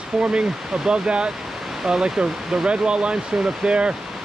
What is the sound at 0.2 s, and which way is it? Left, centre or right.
Speech, right.